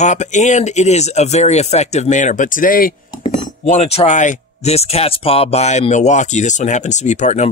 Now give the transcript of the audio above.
And it is a very effective manner. But today, want to try this Catspaw by Milwaukee. This one happens to be part number